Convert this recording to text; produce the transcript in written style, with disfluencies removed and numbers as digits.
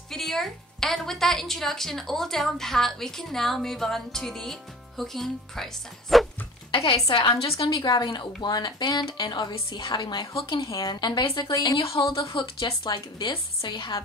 Video. And with that introduction all down pat, we can now move on to the hooking process. Okay, so I'm just going to be grabbing one band and obviously having my hook in hand, and basically, you hold the hook just like this, so you have